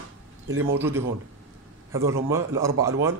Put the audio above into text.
اللي موجودة هون. هذول هم الأربع ألوان.